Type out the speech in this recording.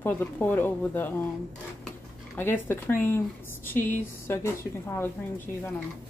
Supposed to pour it over the I guess the cream cheese. I guess you can call it cream cheese. I don't know.